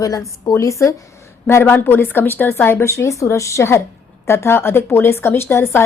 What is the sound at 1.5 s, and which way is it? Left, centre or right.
A woman's voice, left.